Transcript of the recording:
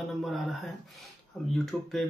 Number आ रहा है। हम यूट्यूब पे।